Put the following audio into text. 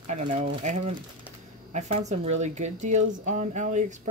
I don't know. I found some really good deals on AliExpress.